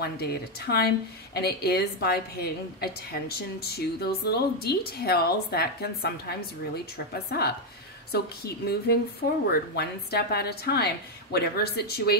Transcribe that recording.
One day at a time. And it is by paying attention to those little details that can sometimes really trip us up. So keep moving forward one step at a time. Whatever situation